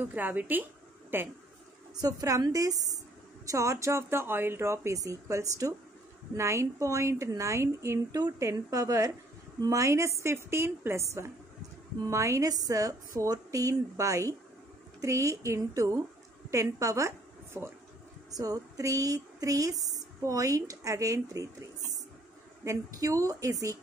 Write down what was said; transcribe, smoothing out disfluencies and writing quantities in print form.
Gravity 10. So from this, charge of the oil drop is equals to 9.9 into 10 power minus 15 plus 1 minus 14 by 3 into 10 power 4. So 3 threes point again 3 threes. Then Q is equal